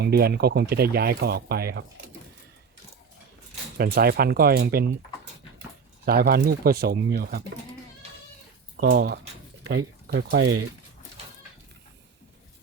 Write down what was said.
เดือนก็คงจะได้ย้ายเขาออกไปครับ ส่วนสายพันธุ์ก็ยังเป็น สายพันธุ์ลูกผสมอยู่ครับ ก็ ค่อยๆ